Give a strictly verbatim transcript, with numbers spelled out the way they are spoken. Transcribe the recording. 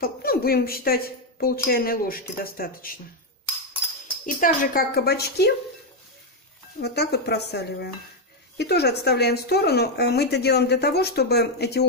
Ну, будем считать, пол чайной ложки достаточно. И так же, как кабачки, вот так вот просаливаем. И тоже отставляем в сторону. Мы это делаем для того, чтобы эти